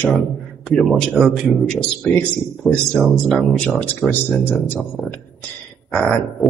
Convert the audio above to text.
Pretty much help you with just basic questions, language arts questions, and so forth. And